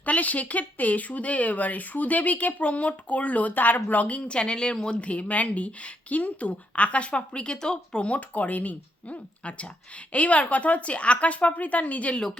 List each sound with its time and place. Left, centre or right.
0.0 s speech: left
8.0 s speech: left